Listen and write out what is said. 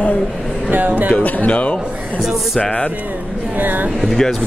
No. No? Is it sad? Yeah. Have you guys been